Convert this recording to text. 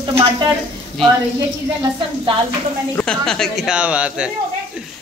टमाटर और ये चीजें, लहसुन डाल के तो मैंने क्या बात है।